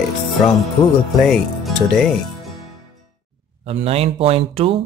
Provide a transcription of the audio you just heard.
From Google Play today. अब 9.2।